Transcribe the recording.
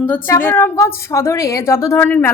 চাঁপাইনবাবগঞ্জ সদরে যত ধরনের মেলা।